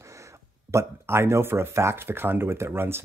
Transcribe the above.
But I know for a fact the conduit that runs